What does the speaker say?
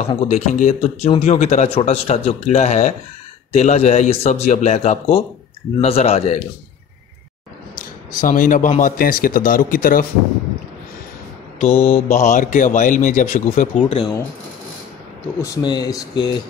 को देखेंगे तो चींटियों की तरह छोटा छोटा जो कीड़ा है, तेला जो है, ये सब्ज़ या ब्लैक आपको नज़र आ जाएगा। सामीन, अब हम आते हैं इसके तदारुक की तरफ। तो बहार के अवाइल में जब शगुफ़े फूट रहे हों तो उसमें इसके